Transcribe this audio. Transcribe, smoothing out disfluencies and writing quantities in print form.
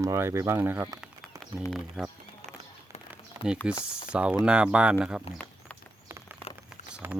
อะไรไปบ้างนะครับ นี่ครับ นี่คือเสาหน้าบ้านนะครับนี่ เสา